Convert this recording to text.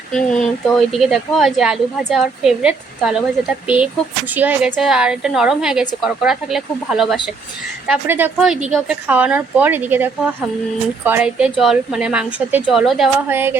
তো ওইদিকে দেখো যে আলু ভাজা ওর ফেভারেট, তো আলু ভাজাটা পেয়ে খুব খুশি হয়ে গেছে। আর এটা নরম হয়ে গেছে, কড়কড়া থাকলে খুব ভালোবাসে। তারপরে দেখো এদিকে ওকে খাওয়ানোর পর এদিকে দেখো কড়াইতে জল, মানে মাংসতে জলও দেওয়া হয়ে গেছে।